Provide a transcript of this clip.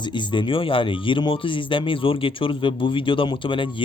İzleniyor. Yani 20-30 izlenmeyi zor geçiyoruz ve bu videoda muhtemelen.